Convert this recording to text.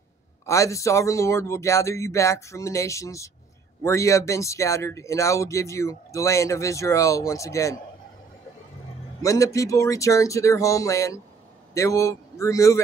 I, the sovereign Lord, will gather you back from the nations where you have been scattered, and I will give you the land of Israel once again. When the people return to their homeland, they will remove